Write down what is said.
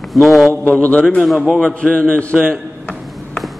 Но благодариме на Бога, че не се